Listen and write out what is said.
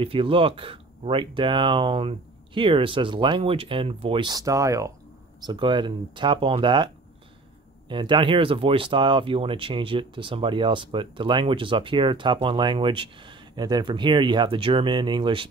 If you look right down here, it says language and voice style. So go ahead and tap on that. And down here is a voice style if you want to change it to somebody else, but the language is up here. Tap on language. And then from here you have the German, English,